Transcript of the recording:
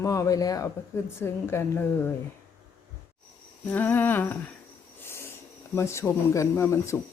หม้อไว้แล้วเอาไปขึ้นซึ้งกันเลย มาชมกันว่ามันสุก